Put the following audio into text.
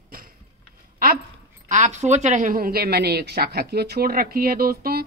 अब आप सोच रहे होंगे मैंने एक शाखा क्यों छोड़ रखी है दोस्तों।